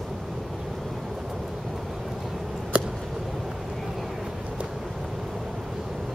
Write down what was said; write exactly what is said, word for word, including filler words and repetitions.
(no speech)